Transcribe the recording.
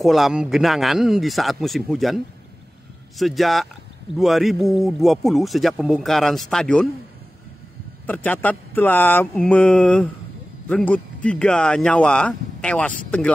Kolam genangan di saat musim hujan. Sejak 2020, sejak pembongkaran stadion, tercatat telah merenggut 3 nyawa tewas tenggelam.